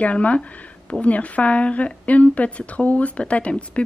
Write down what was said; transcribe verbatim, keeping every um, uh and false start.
Également pour venir faire une petite rose, peut-être un petit peu.